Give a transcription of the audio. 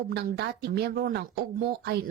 Ng dating miyembro ng UGMO ay.